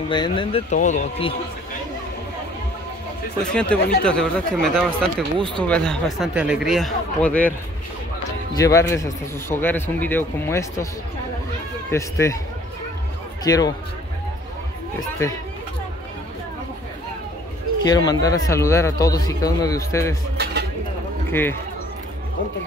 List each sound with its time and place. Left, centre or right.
0.1 s speech: centre
3.5 s speech: centre
8.5 s a man's voice: centre
11.9 s a man's voice: centre
13.4 s speech: centre
15.0 s a man's voice: centre
17.8 s a man's voice: centre
21.3 s speech: centre